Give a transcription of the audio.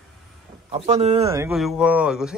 아빠는 이거 봐. 이거.